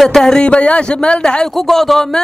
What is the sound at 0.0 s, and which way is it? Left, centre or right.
Speech, centre.